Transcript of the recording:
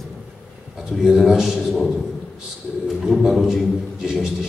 A tu 11 zł. Grupa ludzi 10 tysięcy.